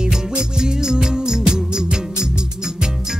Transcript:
With you.